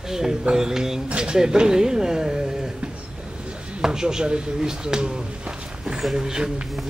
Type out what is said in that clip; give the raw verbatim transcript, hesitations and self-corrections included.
Sul Brelin. Beh, Brelin, eh, non so se avete visto in televisione il video.